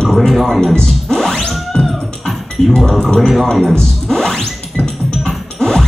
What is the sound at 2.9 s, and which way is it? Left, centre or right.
Speech, centre.